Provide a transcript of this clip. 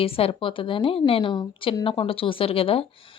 సరిపోతుందని నేను చిన్న కుండ చూసారు కదా.